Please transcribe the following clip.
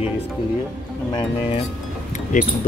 इसके लिए मैंने एक।